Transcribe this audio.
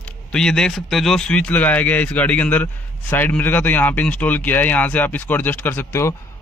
तो ये देख सकते हो जो स्विच लगाया गया है इस गाड़ी के अंदर साइड मिरर का, तो यहाँ पे इंस्टॉल किया है, यहाँ से आप इसको एडजस्ट कर सकते हो।